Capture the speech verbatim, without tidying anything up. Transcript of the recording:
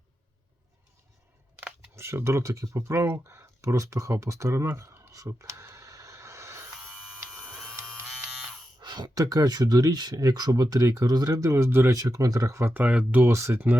Все, дротики поправив, порозпихав по сторонах, щоб... Така чудо-річ, якщо батарейка розрядилась, до речі, акумулятора хватає досить на.